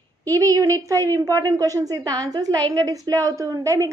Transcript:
ఇవి unit 5 important questions with answers లైన్గా display అవుతూ ఉంటాయి. మీకు.